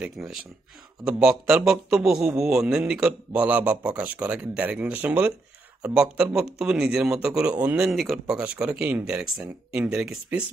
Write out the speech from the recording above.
Narration. অর্থাৎ বক্তার বক্তব্য হুবহু অন্যের নিকট বলা বা প্রকাশ করাকে ডাইরেক্ট ন্যারেশন বলে, আর বক্তার বক্তব্য নিজের মতো করে অন্যের নিকট প্রকাশ করাকে ইনডাইরেক্ট স্পিচ।